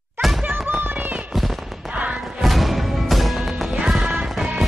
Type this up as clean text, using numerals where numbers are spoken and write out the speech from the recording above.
Tanti auguri! Tanti auguri a te.